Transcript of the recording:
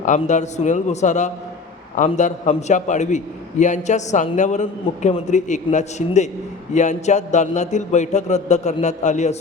आमदार सुनील भुसारा, आमदार हमशा पाडवी यांच्या सांगण्यावरून मुख्यमंत्री एकनाथ शिंदे यांच्या दालनातील बैठक रद्द करण्यात आली असून.